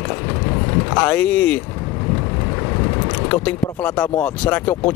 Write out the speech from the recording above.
Aí, o que eu tenho pra falar da moto? Será que eu